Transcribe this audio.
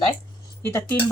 इथं तीन.